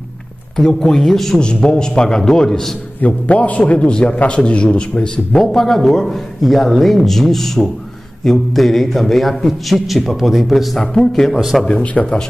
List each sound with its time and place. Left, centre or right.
0.8 s a man's voice: centre
1.4 s a man's voice: centre
3.0 s a man's voice: left
5.4 s a man's voice: centre
10.8 s a man's voice: centre
11.3 s a man's voice: centre
11.6 s a man's voice: left